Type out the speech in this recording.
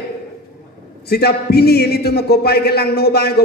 Sita pini ilitum akopai kelangno abang.